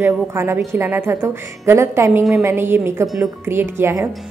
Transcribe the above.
है वो खाना भी खिलाना था, तो गलत टाइमिंग में मैंने ये makeup look create किया है।